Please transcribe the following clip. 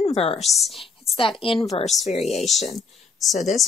Inverse. It's that inverse variation. So this